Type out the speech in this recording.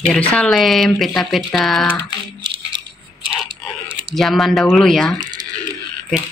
Yerusalem, peta-peta zaman dahulu ya.